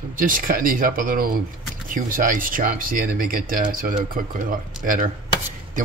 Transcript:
Just cutting these up a little cube-sized chunks here to make it so they'll cook a lot better. Then